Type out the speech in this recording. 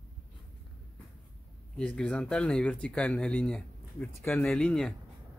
Есть горизонтальная и вертикальная линия. Вертикальная линия.